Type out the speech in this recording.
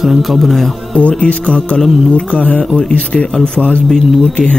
रंग का बनाया। और इसका कलम नूर का है और इसके अल्फाज भी नूर के हैं।